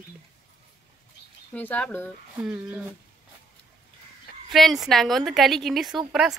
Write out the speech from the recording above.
நீ சாப்பிடு. ஃப்ரெண்ட்ஸ், நாங்கள் வந்து களி கிண்டி சூப்பராக.